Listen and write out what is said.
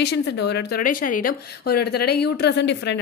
ഉണ്ട്. ഓരോരുത്തരുടെ ശരീരം, ഓരോരുത്തരുടെ യൂട്രസും ഡിഫറെന്റ്.